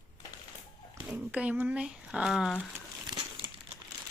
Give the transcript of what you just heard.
ఇంకా ఏమున్నాయి?